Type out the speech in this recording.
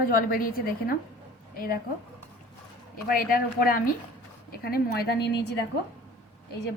জল বেরিয়েছে দেখে নাও, এই দেখো। এবার এটার উপরে আমি এখানে ময়দা নিয়ে নিয়েছি, দেখো এই যে।